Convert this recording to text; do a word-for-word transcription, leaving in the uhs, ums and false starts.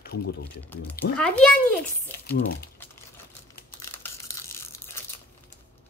좋은 거다, 그지? 우연아. 가디안 이엑스. 우연아.